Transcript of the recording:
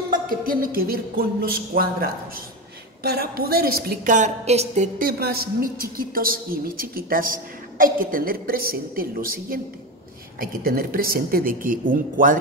Tema que tiene que ver con los cuadrados. Para poder explicar este tema, mis chiquitos y mis chiquitas, hay que tener presente lo siguiente. Hay que tener presente de que un